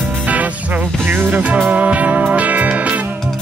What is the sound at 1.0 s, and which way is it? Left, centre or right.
Music, right.